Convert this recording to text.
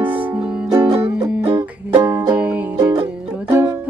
가슴을 그대 이름으로.